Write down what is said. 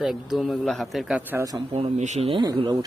একদম এগুলো হাতের কাজ ছাড়া সম্পূর্ণ মেশিনে এগুলো।